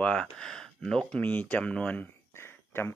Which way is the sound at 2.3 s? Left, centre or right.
Left.